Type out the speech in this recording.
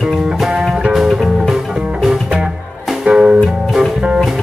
(no speech)